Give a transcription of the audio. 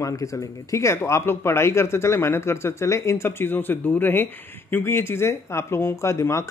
मान के चलेंगे, ठीक है। तो आप लोग पढ़ाई करते चले, मेहनत करते चले, इन सब चीज़ों से दूर रहें, क्योंकि ये चीज़ें आप लोगों का दिमाग।